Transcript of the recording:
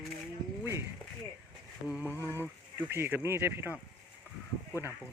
อุ้ย มึง อยู่พี้ก็มีเด้พี่น้อง พู้นน่ะ